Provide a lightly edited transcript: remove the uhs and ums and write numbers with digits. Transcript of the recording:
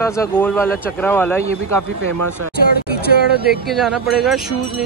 सा गोल वाला चक्रा वाला, ये भी काफ़ी फेमस है। कीचड़ कीचड़ देख के जाना पड़ेगा, शूज़।